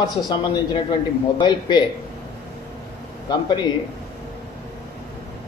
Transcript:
సంబంధించినటువంటి mobile pay company.